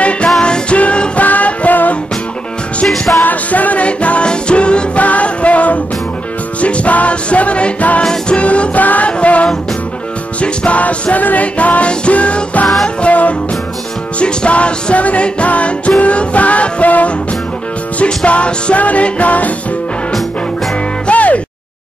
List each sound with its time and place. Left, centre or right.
0.4 s music: left
3.2 s music: left
14.2 s music: left
21.1 s music: left